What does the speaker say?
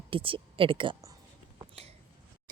വറ്റിച്ച് എടുക്കുക.